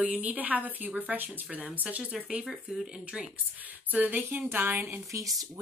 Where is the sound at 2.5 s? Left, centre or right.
Centre.